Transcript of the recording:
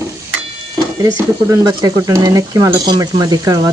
Recipe कुठून बघताय, कुठून नाही, नक्की मला कमेंटमध्ये कळवा.